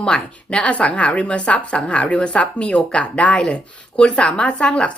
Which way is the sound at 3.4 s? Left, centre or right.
Left.